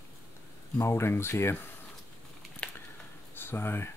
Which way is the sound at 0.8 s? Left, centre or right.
Left.